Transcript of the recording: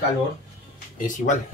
Calor es igual.